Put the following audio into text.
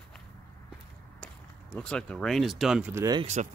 Looks like the rain is done for the day, except